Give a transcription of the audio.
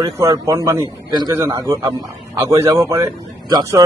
খোৱাৰ পণ বান্ধি তেওঁলোকে যেন আগুৱাই যাব পাৰে। ড্ৰাগছৰ।